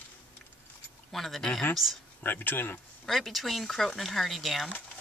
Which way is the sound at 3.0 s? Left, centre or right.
Centre.